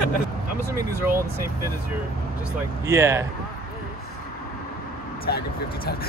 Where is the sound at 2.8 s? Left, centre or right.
Centre.